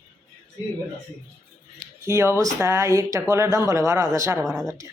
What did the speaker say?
কি অবস্থা, একটা কলের দাম বলে 12,000, 12,500 টাকা।